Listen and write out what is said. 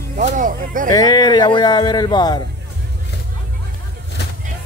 No, espere, ya voy a ver el bar.